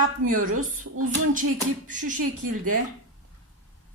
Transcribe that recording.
Yapmıyoruz. Uzun çekip şu şekilde.